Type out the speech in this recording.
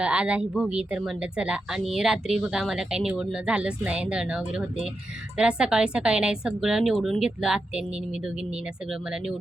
आज आहे भोगी, तर म्हणलं चला. आणि रात्री बघा मला काही निवडणं झालंच नाही, दळणं वगैरे होते. तर आज सकाळी सकाळी नाही सगळं निवडून घेतलं आत्यांनी आणि मी दोघींनी ना सगळं मला निवडून.